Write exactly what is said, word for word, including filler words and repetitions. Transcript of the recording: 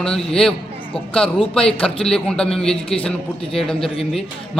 ఏ ఒక్క రూపాయి ఖర్చు లేకుండా మేము ఎడ్యుకేషన్ పూర్తి చేయడం జరిగింది.